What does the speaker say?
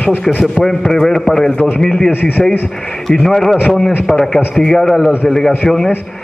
Que se pueden prever para el 2016 y no hay razones para castigar a las delegaciones.